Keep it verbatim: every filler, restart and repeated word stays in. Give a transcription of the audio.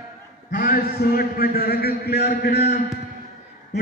High shot by the clear kina.